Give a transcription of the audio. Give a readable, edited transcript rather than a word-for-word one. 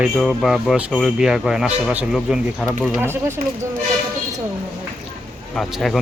তো বা বয়স্ক বলে বিয়ে করেন, আশেপাশের লোকজন কি খারাপ বলবে না? আশেপাশের লোকজনের কথা তো কিছু হবে না ভাই। আচ্ছা, এখন।